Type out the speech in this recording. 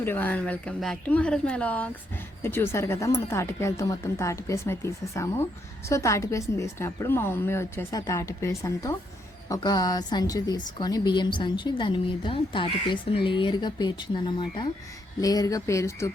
Everyone, welcome back to Maharaj my vlogs. మీరు చూసారు కదా, మన తాటికాయలతో మొత్తం తాటిపేసం అయితే తీసేసాము. సో తాటిపేసం తీసినప్పుడు మా మమ్మీ వచ్చేసి ఆ తాటిపేసంతో ఒక సంచి తీసుకొని, బియ్యం సంచి, దాని మీద తాటిపేసం లేయర్గా పేర్చిందన్నమాట. లేయర్గా పేరుస్తూ.